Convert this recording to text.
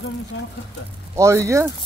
Soni 40 ta. Oyiga?